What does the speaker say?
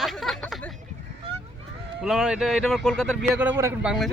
বললাম এটা আবার কলকাতার বিয়ে করার পর এখন বাংলাদেশ।